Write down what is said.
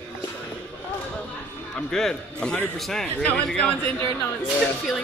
I'm good. 100%. Ready to go. No one's injured. No one's feeling.